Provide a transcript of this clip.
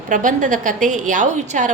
ಪ್ರಬಂಧದ ಕತೆ ಯಾವ ವಿಚಾರ.